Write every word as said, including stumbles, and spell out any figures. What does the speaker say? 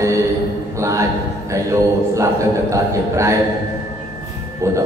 ខ្លាចហើយលោស្លាប់ទៅទៅកើតជាប្រែតព្រោះតែ។